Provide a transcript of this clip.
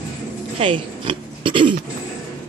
Hey.